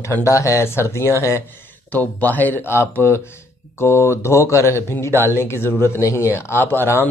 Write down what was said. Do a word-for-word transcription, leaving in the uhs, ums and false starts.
ठंडा है, सर्दियां हैं, तो बाहर आप को धोकर भिंडी डालने की ज़रूरत नहीं है। आप आराम।